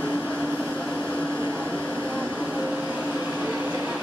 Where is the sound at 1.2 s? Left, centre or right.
Right.